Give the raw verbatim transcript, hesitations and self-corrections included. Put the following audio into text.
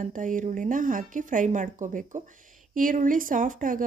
ಅಂತ ಈರುಳ್ಳಿನ ಹಾಕಿ ಫ್ರೈ ಮಾಡ್ಕೋಬೇಕು. ಈರುಳ್ಳಿ ಸಾಫ್ಟ್ ಆಗೋ.